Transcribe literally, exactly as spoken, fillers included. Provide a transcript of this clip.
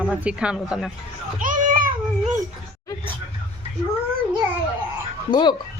આમાં શીખાણું તને. બુક.